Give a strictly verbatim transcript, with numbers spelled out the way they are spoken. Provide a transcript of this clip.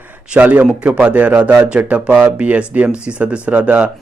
ಶಾಲೆಯ ಮುಖ್ಯೋಪಾಧ್ಯಾಯರಾದ ಜಟ್ಟಪ್ಪ, ಬಿಎಸ್ಡಿಎಂಸಿ ಸದಸ್ಯರಾದ.